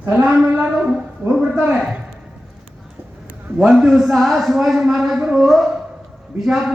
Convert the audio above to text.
ಸಲಾಮ್ ಎಲ್ಲರೂ ಹೋಗ್ಬಿಡ್ತಾರೆ. ಒಂದ್ ದಿವಸ ಶಿವಾಜಿ ಮಹಾರಾಜರು ಬಿಜಾಪುರ.